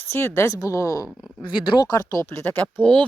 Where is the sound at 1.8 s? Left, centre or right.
Left.